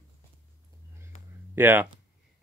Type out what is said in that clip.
Yeah.